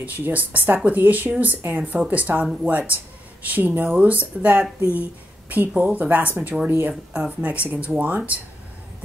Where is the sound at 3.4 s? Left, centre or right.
Right.